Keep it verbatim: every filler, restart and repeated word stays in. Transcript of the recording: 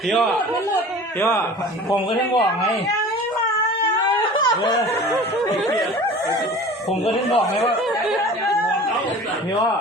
พี่ว่า พี่ว่าผมก็ถึงบอกไง เออ ผมก็ถึงบอกไงว่า พี่ว่า